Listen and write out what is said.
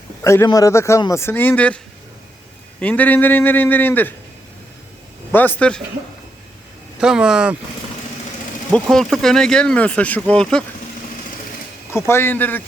Elim arada kalmasın. İndir. İndir, indir, indir, indir, indir. Bastır. Tamam. Bu koltuk öne gelmiyorsa şu koltuk. Kupayı indirdik.